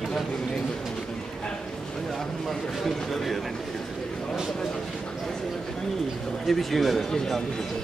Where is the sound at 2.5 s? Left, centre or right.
Centre.